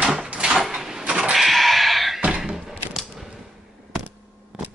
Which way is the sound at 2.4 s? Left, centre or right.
Centre.